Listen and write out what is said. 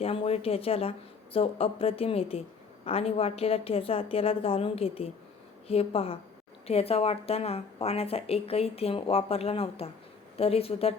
त्यामुळे ठेच्याला चव अप्रतिम येते. आणि वाटलेला ठेचा तेलात घालून घेते. हे पहा, ठेचा वाटताना पाण्याचा एकही थेंब वापरला नव्हता, तरीसुद्धा.